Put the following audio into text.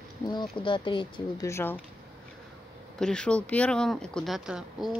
Ну, а куда третий убежал? Пришел первым и куда-то...